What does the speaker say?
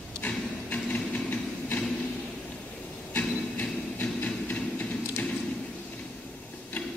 (no speech)